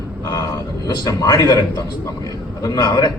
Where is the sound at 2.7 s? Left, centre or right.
Left.